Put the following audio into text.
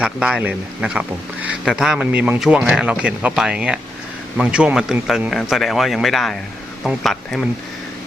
ชักได้เลยนะครับผมแต่ถ้ามันมีบางช่วงฮะเราเข็นเข้าไปอย่างเงี้ย บางช่วงมันตึงๆแสดงว่ายังไม่ได้ต้องตัดให้มัน